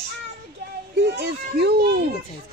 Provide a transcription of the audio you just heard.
He is huge.